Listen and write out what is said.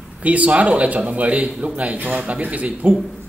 Khi xóa độ lệch chuẩn bằng 10 đi, lúc này cho ta biết cái gì? Thu.